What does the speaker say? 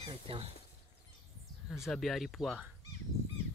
Aí tem um Zabiaripuá.